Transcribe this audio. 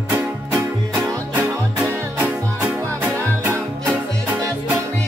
Y noche a noche la saco a mirar la que hiciste conmigo.